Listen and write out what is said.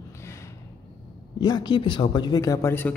E aqui, pessoal, pode ver que apareceu.